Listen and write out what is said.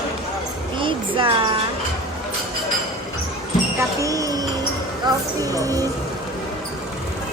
Pizza. Kape. Coffee.